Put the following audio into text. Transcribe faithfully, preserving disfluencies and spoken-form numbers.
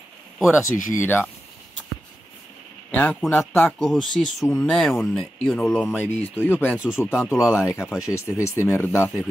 Ora si gira. E anche un attacco così su un neon io non l'ho mai visto. Io penso soltanto la Leica facesse queste merdate qui.